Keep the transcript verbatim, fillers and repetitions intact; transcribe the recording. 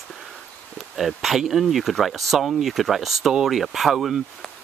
a painting, you could write a song, you could write a story, a poem.